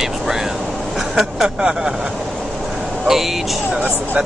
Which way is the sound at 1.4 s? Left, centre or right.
Centre.